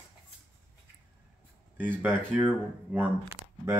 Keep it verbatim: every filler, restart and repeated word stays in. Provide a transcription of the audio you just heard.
These back here weren't bad.